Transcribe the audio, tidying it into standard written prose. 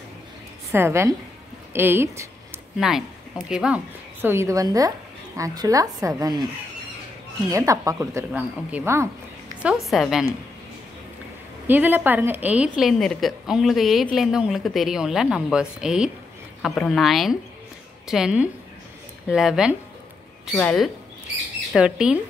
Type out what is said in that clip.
7 8 9. ஓகேவா? ஸோ இது வந்து ஆக்சுவலாக 7, இங்கே தப்பாக கொடுத்துருக்குறாங்க. ஓகேவா? ஸோ 7. இதில் பாருங்கள், 8லேருந்து இருக்குது. உங்களுக்கு 8லேருந்து உங்களுக்கு தெரியும்ல நம்பர்ஸ். 8, அப்புறம் 9 10 11 12 13.